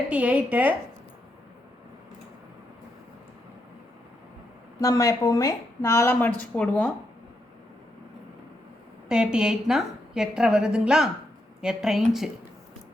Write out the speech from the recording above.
38 நம்ம எப்போவுமே நாலாக மடித்து போடுவோம். 38னா 8.5 வருதுங்களா? 8.5 இன்ச்சு.